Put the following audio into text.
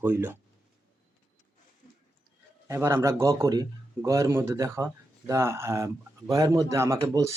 হইল। এবার আমরা গ করি। গয়ের মধ্যে দেখো, গয়ের মধ্যে আমাকে বলছে।